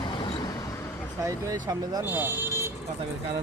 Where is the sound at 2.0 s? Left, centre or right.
Right.